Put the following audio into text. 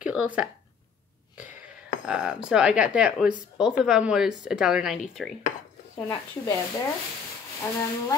Cute little set. So I got that, was both of them was $1.93. So not too bad there. And then